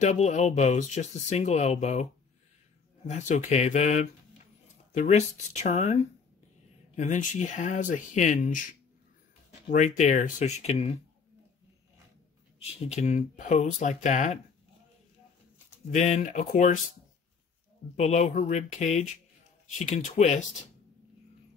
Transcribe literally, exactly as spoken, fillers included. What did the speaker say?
double elbows, just a single elbow. That's okay. The, the wrists turn, and then she has a hinge right there, so she can she can pose like that. Then, of course, below her rib cage, she can twist.